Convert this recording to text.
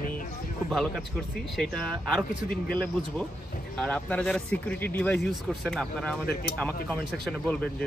আমি খুব ভালো কাজ করছি, সেটা আরও কিছুদিন গেলে বুঝবো। আর আপনারা যারা security device use করছেন, আপনারা আমাকে কমেন্ট সেকশনে বলবেন যে।